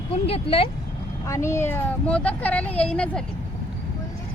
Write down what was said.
शिकून घेतलंय आणि मोदक करायला येईना झाली.